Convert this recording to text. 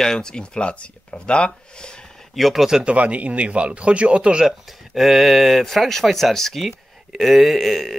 Inflację, prawda? I oprocentowanie innych walut. Chodzi o to, że frank szwajcarski